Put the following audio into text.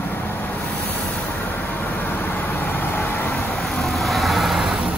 (no speech)